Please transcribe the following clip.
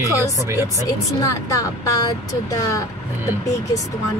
Because it's not that bad to the biggest one.